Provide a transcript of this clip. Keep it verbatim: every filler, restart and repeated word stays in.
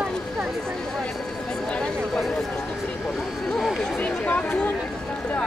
Ну, время вагон. Да.